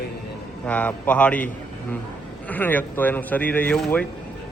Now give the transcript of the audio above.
હા, પહાડી. એક તો એનું શરીર એવું હોય.